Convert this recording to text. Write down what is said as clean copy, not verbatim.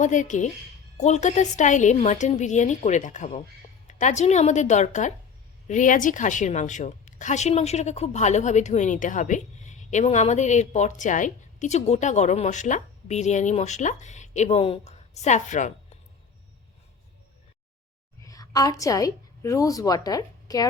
আমাদেরকে কলকাতা স্টাইলে মাটন বিরিয়ানি করে দেখাবো। তার জন্য আমাদের দরকার রেয়াজি খাসির মাংস। খাসির মাংসটাকে খুব ভালোভাবে ধুয়ে নিতে হবে এবং আমাদের এরপর চাই কিছু গোটা গরম মশলা, বিরিয়ানি মশলা এবং স্যাফরন। আর চাই রোজ ওয়াটার।